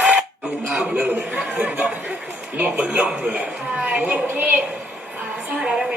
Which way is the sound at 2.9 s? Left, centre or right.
Right.